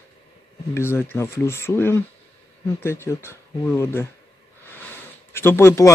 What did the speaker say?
Обязательно флюсуем вот эти вот выводы. Чтобы